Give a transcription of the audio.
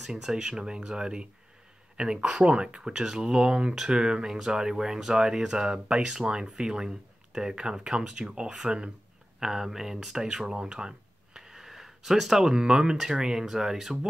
Sensation of anxiety. And then chronic, which is long-term anxiety, where anxiety is a baseline feeling that kind of comes to you often and stays for a long time. So let's start with momentary anxiety. So